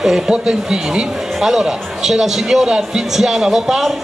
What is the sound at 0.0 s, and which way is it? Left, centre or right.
Speech, centre.